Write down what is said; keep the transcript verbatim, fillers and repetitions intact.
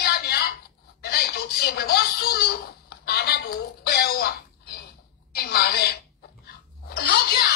Ya nia, mena ito tie we wo suru anado gbe wa imare. Nokia.